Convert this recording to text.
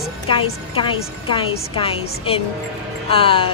Guys, guys, guys, guys in.